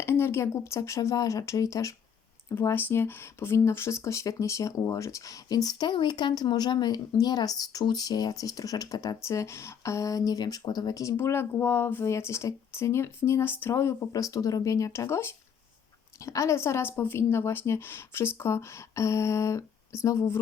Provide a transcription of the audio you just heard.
Energia głupca przeważa, czyli też właśnie powinno wszystko świetnie się ułożyć. Więc w ten weekend możemy nieraz czuć się jacyś troszeczkę tacy, nie wiem, przykładowo jakieś bóle głowy, jacyś tacy w nienastroju po prostu do robienia czegoś, ale zaraz powinno właśnie wszystko znowu wrócić.